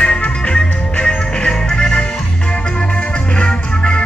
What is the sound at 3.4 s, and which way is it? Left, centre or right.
Music, left.